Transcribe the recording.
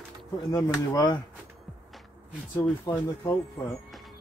Putting them anywhere until we find the culprit.